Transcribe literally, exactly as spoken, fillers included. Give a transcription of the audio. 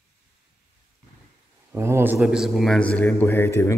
Və hal-hazırda biz bu mənzilin, bu həyət evinin